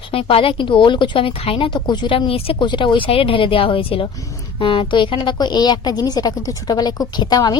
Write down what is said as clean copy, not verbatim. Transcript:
সময় পাওয়া যায়, কিন্তু ওল কচু আমি খাই না। তো কচুটা নিয়ে এসেছে, কচুটা ওই সাইডে ঢেলে দেওয়া হয়েছিল। তো এখানে দেখো এই একটা জিনিস, এটা কিন্তু ছোটোবেলায় খুব খেতাম আমি।